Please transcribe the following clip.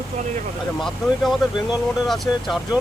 আচ্ছা, মাধ্যমিকে আমাদের বেঙ্গল বোর্ডের আছে 4 জন।